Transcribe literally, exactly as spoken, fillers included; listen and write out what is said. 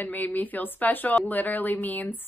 and made me feel special. It literally means